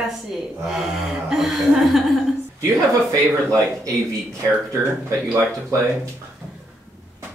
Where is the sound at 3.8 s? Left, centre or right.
Right.